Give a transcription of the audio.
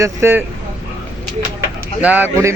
যাচ্ছে না গুড়ি।